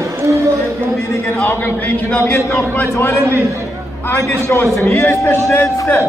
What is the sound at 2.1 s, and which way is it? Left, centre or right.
A man's voice, left.